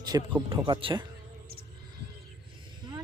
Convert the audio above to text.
ছিপ খুব ঠোকাচ্ছে।